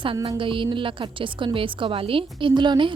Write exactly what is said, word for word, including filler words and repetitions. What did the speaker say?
సన్నంగా ఈనుల్లా కట్ చేసుకొని వేసుకోవాలి. ఇందులోనే.